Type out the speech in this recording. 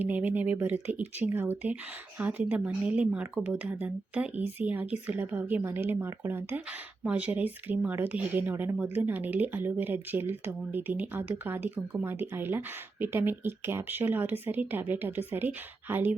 ನೆವೆ ನೆವೆ ಬರುತ್ತೆ, ಇಚ್ಚಿಂಗ್ ಆಗುತ್ತೆ. ಆದ್ದರಿಂದ ಮನೆಯಲ್ಲೇ ಮಾಡ್ಕೋಬೋದಾದಂಥ ಈಸಿಯಾಗಿ ಸುಲಭವಾಗಿ ಮನೆಯಲ್ಲೇ ಮಾಡ್ಕೊಳ್ಳೋವಂಥ ಮಾಯ್ಶ್ಚರೈಸ್ ಕ್ರೀಮ್ ಮಾಡೋದು ಹೇಗೆ ನೋಡೋಣ. ಮೊದಲು ನಾನಿಲ್ಲಿ aloe vera gel ತೊಗೊಂಡಿದ್ದೀನಿ. ಅದು khadi Kumkumadi oil, Vitamin E capsule ಆದರೂ ಸರಿ, ಟ್ಯಾಬ್ಲೆಟ್ ಆದರೂ ಸರಿ, ಆಲಿವ್.